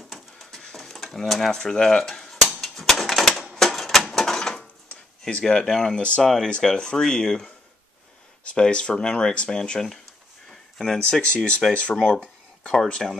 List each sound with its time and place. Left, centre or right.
0.1 s a sound: centre
0.7 s stir: centre
1.6 s speech: centre
2.4 s typewriter: centre
3.5 s a sound: centre
5.4 s speech: centre
5.9 s speech: left
6.2 s speech: centre
10.5 s a sound: centre
11.0 s speech: left
12.6 s speech: centre